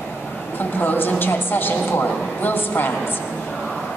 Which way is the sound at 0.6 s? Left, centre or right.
Left.